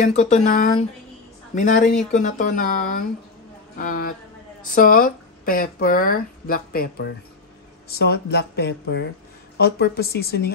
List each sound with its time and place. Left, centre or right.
0.1 s speech: centre